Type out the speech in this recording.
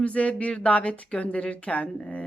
Bir davet gönderirken,